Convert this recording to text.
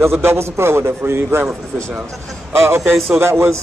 That was a double superlative for you grammar aficionados. Okay, so that was